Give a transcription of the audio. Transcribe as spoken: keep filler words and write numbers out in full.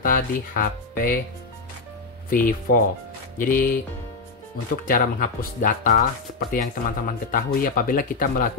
Di H P Vivo. Jadi untuk cara menghapus data, seperti yang teman-teman ketahui, apabila kita melakukan